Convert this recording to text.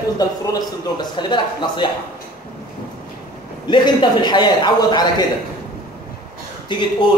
تقول ده ال Froelich syndrome، بس خلي بالك نصيحة ليك انت في الحياة، اتعود على كده. تيجي تقول.